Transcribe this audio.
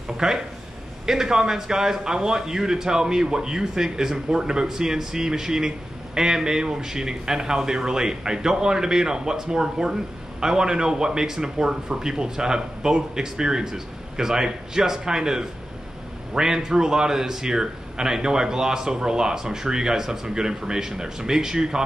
Okay? In the comments, guys, I want you to tell me what you think is important about CNC machining and manual machining and how they relate. I don't want to debate on what's more important. I want to know what makes it important for people to have both experiences, because I just kind of ran through a lot of this here and I know I glossed over a lot, so I'm sure you guys have some good information there. So make sure you comment.